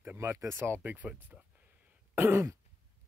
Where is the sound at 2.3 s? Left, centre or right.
Right.